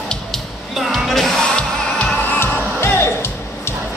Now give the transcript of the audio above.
Mám rád. Hej!